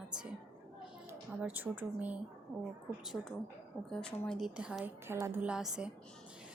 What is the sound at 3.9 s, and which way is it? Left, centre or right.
A woman's voice, centre.